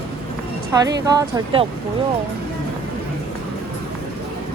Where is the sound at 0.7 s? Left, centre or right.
Centre.